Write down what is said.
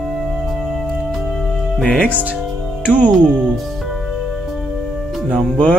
Next, 2. Number